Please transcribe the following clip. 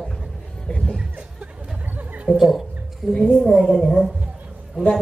ไอ้กบมึงมาเล่นอะไรกันเนี่ยฮะ มึงได้